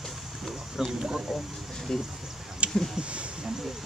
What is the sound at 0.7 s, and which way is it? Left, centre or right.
Speech, centre.